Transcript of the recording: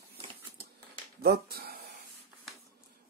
Date.